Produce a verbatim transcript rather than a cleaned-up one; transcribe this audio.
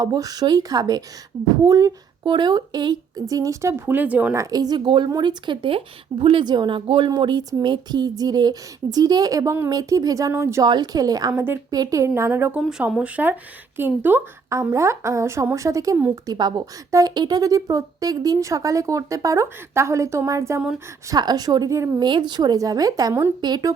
অবশ্যই খাবে। ভুল করেও এই জিনিসটা ভুলে যেও না, এই যে গোলমরিচ খেতে ভুলে যেও না। গোলমরিচ, মেথি, জিরে জিরে এবং মেথি ভেজানো জল খেলে আমাদের পেটের নানা রকম সমস্যার কিন্তু আমরা সমস্যা থেকে মুক্তি পাবো। তাই এটা যদি প্রত্যেক দিন সকালে করতে পারো, তাহলে তোমার যেমন শরীরের মেদ ঝরে যাবে, তেমন পেটও।